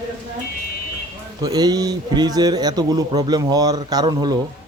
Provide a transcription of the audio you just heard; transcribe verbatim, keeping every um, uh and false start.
তো এই ফ্রিজের এতগুলো প্রবলেম হওয়ার কারণ হলো।